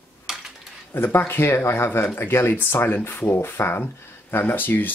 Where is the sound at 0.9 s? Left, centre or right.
Left.